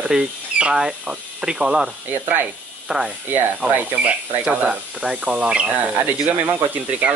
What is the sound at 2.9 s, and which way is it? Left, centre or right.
Speech, centre.